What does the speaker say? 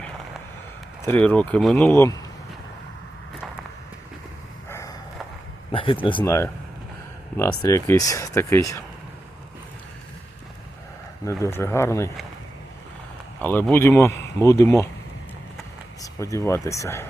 3 роки минуло. Навіть не знаю. Настрій якийсь такий не дуже гарний. Але будемо сподіватися.